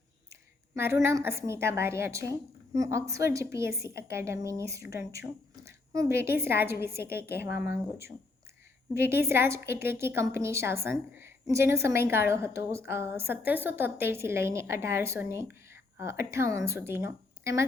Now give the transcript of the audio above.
મારું નામ અસ્મિતા બારિયા છે. હું ઓક્સફર્ડ જીપીએસસી એકેડમીની સ્ટુડન્ટ છું. હું બ્રિટિશ રાજ વિશે કંઈ કહેવા માગું છું. બ્રિટિશ રાજ એટલે કે કંપની શાસન, જેનો સમયગાળો હતો 1773થી લઈને 1858 સુધીનો. એમાં.